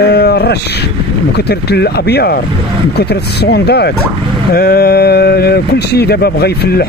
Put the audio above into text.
الرش، من كثرة الابيار، من كثرة الصوندات، كل شيء دابا بغى يفلح.